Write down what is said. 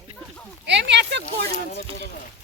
ए, मी असं गोड.